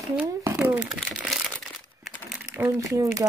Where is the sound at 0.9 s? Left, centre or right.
Centre.